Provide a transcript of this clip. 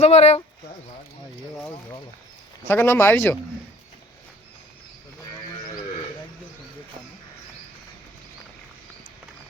તમારે સગન નામ આવી છો.